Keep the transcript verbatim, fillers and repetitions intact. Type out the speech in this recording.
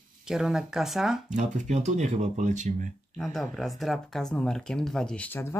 Kierunek kasa? Najpierw piątunie chyba polecimy. No dobra, zdrapka z numerkiem dwadzieścia dwa.